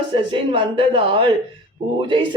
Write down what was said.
சசின் வந்ததால் பூஜை.